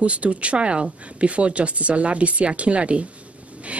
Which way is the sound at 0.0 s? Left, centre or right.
Right.